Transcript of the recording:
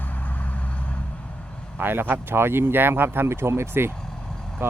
ไปแล้วครับชอยิ้มแย้มครับท่านผู้ชม FC ก็